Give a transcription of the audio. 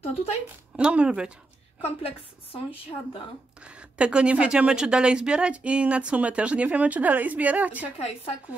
To tutaj? No może być. Kompleks sąsiada. Tego nie wiedziemy, czy dalej zbierać i Natsume też nie wiemy, czy dalej zbierać. Czekaj, Saku.